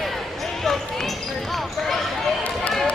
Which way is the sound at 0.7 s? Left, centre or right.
Centre.